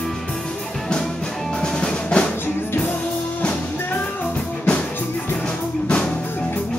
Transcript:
She's gone now. She's gone, gone, gone.